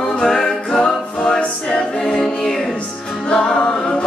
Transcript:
Overcoat for 7 years long.